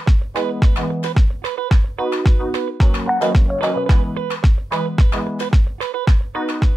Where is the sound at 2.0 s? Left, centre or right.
Left.